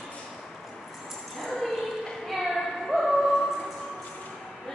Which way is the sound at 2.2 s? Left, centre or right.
Centre.